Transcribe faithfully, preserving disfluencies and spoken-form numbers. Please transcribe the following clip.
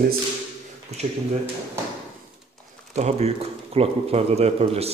Bu şekilde daha büyük kulaklıklarda da yapabilirsiniz.